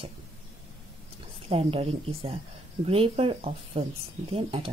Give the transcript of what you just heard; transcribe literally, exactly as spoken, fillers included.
Slandering is a graver offence than.